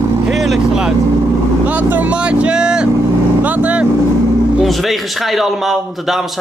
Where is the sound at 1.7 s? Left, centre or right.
Right.